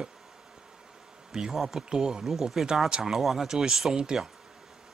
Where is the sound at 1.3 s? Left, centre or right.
Centre.